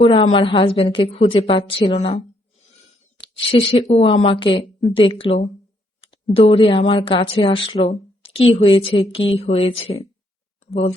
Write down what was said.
ওরা আমার হাজবেন্ডকে খুঁজে পাচ্ছিল না। শেষে ও আমাকে দেখল, দৌড়ে আমার কাছে আসলো, কি হয়েছে কি হয়েছে।